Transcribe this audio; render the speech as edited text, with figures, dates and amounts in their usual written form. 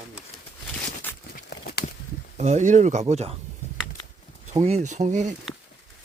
이리로 가보자. 송이.